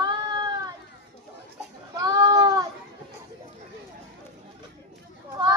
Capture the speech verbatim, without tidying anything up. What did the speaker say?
বল।